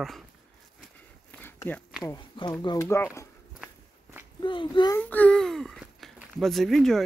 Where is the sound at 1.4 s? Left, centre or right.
Centre.